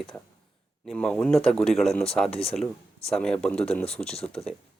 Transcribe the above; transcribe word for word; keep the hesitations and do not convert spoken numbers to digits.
ನಿಮ್ಮ ಉನ್ನತ ಗುರಿಗಳನ್ನು ಸಾಧಿಸಲು ಸಮಯ ಬಂದುದನ್ನು ಸೂಚಿಸುತ್ತದೆ.